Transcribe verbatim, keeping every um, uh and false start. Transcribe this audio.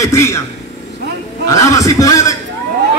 Metían. Alaba si puede.